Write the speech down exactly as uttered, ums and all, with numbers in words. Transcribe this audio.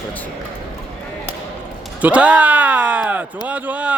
그렇지. 좋다. 좋아 좋아.